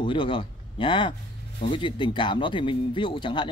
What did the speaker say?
Được rồi nhá. Còn cái chuyện tình cảm đó thì mình ví dụ chẳng hạn.